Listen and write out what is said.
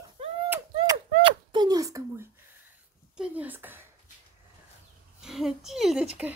Коняска мой. Коняска. Тильдочка.